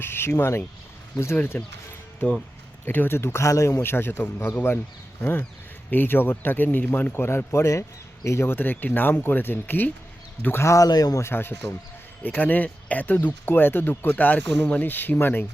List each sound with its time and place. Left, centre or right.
0.0 s speech: left
2.8 s a man's voice: left
3.4 s speech: left
3.8 s a man's voice: left
10.8 s speech: left
11.2 s a man's voice: left